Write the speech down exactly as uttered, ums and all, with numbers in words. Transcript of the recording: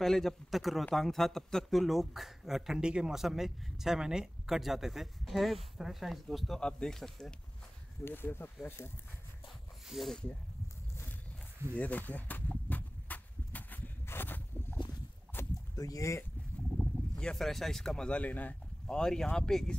पहले जब तक रोहतांग था तब तक तो लोग ठंडी के मौसम में छः महीने कट जाते थे। है फ्रेश आइस दोस्तों, आप देख सकते हैं, ये सब फ्रेश है। ये देखिए, ये देखिए, तो ये ये फ्रेश आइस का मज़ा लेना है। और यहाँ पे इस